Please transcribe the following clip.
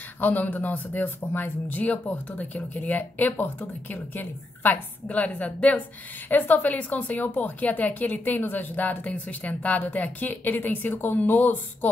ao nome do nosso Deus por mais um dia, por tudo aquilo que Ele é e por tudo aquilo que Ele faz. Glórias a Deus! Estou feliz com o Senhor porque até aqui Ele tem nos ajudado, tem nos sustentado, até aqui Ele tem sido conosco.